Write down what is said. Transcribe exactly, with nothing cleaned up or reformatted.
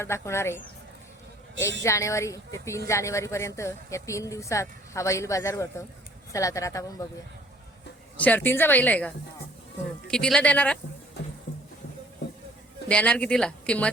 दाखवणार आहे. एक जानेवारी ते तीन जानेवारीपर्यंत या तीन दिवसात हा बैल बाजार भरतो. चला तर आता आपण बघूया. शर्तींचा बैल आहे का? हो. कितीला देणार हा? देणार कितीला किंमत?